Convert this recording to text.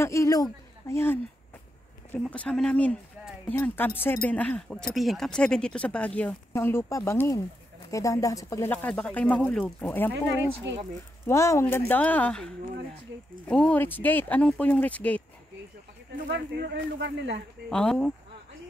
Ang ilog. Ayan. Ito yung mga kasama namin. Ayan, Camp 7. Ah, huwag sabihin. Camp 7 dito sa Baguio. Ang lupa, bangin. Kaya dahan-dahan sa paglalakad, baka kayo mahulog. Oh, ayan po. Wow, ang ganda. Oh, Rich Gate. Anong po yung Rich Gate? Lugar nila. Oh.